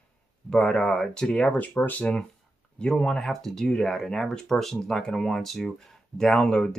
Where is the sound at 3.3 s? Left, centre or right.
Centre.